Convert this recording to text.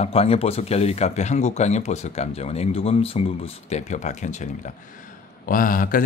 광해보석갤러리 카페 한국광해보석감정원 앵두금 승부보석 대표 박현철입니다. 와, 아까